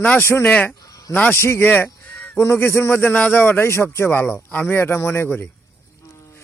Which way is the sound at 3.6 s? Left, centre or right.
Left.